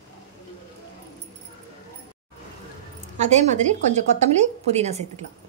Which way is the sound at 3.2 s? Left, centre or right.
Right.